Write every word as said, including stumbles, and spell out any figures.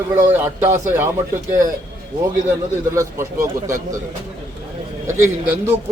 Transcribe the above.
ಅಟ್ಟಹಾಸ ಯಾವ ಮಟ್ಟಕ್ಕೆ ಹೋಗಿದೆ ಅನ್ನೋದು ಇದರಲ್ಲೇ ಸ್ಪಷ್ಟವಾಗಿ ಗೊತ್ತಾಗ್ತದೆ. ಯಾಕೆ ಹಿಂದೆಂದೂ.